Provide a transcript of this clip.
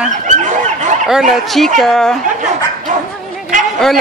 Hola, chica. Hola.